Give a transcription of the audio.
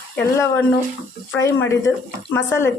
ಎಲ್ಲವನ್ನು ಫ್ರೈ ಮಾಡಿದ್ದು ಮಸಾಲೆ.